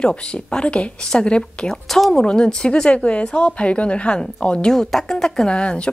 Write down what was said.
필요 없이 빠르게 시작을 해볼게요. 처음으로는 지그재그에서 발견을 한 new 따끈따끈한.